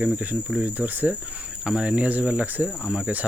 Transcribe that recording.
Immigration police ধরছে, আমার নিয়ে যাবার লাগছে, আমাকে।